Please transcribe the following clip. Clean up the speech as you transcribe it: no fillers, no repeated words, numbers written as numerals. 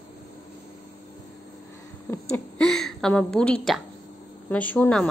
আমার বুড়িটা, আমার সোনা।